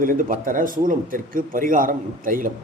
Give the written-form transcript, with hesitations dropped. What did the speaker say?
10:30, சூலம் தெற்கு, பரிகாரம் தைலம்.